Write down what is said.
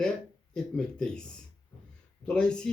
Etmekteyiz. Dolayısıyla